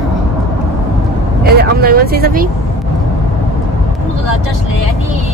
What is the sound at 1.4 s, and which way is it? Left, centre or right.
Speech, right.